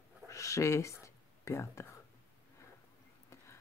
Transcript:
6 пятых.